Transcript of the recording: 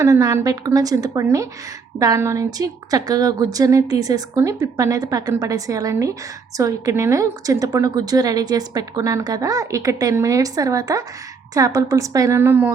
మనం నానబెట్టుకున్న చింతపండుని దానిలో నుంచి చక్కగా గుజ్జు అనేది తీసేసుకుని పిప్ప అనేది పక్కన పడేసేయాలండి. సో ఇక్కడ నేను చింతపండు గుజ్జు రెడీ చేసి పెట్టుకున్నాను కదా. ఇక్కడ 10 మినిట్స్ తర్వాత చేపల పులుసు పైన ఉన్న